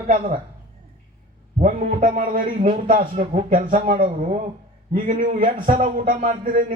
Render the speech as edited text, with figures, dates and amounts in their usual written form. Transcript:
ಬೇಕಾದ್ರೆ ಒಮ್ಮೆ ಊಟ ಮಾಡಿದವ್ರಿಗೆ 3 ತಾಸು ಬೇಕು ಕೆಲಸ ಮಾಡೋರು. ಈಗ ನೀವು ಎಷ್ಟು ಸಲ ಊಟ ಮಾಡ್ತೀರಿ?